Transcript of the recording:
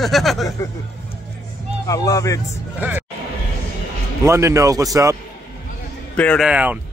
I love it. London knows what's up. Bear down.